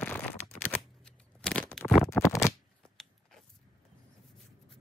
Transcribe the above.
(no speech)